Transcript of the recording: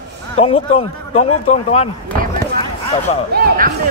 ตรงฮุกตรงตรงฮุกตรงตะวัน ไปเปล่า